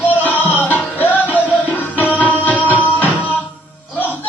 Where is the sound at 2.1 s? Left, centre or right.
Left.